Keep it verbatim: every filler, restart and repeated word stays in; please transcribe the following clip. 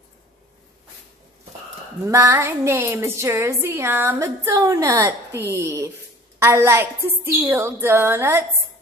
My name is Jersey, I'm a donut thief. I like to steal donuts.